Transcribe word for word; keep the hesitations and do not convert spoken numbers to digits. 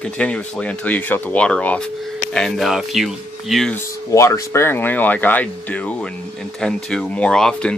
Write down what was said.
Continuously until you shut the water off. And uh, if you use water sparingly like I do and intend to more often,